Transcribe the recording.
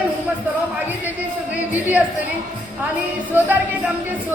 Home आसतलो, मागीर तेजी सगळी विधी आसतली आनी 6 तारखेक आमचे.